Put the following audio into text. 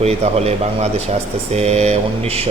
করি তাহলে বাংলাদেশে আসতেছে 1900।